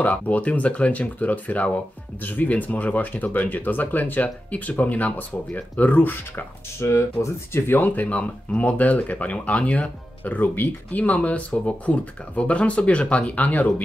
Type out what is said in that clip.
Było tym zaklęciem, które otwierało drzwi, więc może właśnie to będzie to zaklęcie i przypomni nam o słowie różdżka. Przy pozycji dziewiątej mam modelkę, panią Anię Rubik i mamy słowo kurtka. Wyobrażam sobie, że pani Ania Rubik